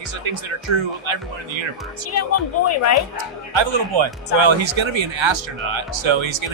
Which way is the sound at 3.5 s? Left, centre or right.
Right.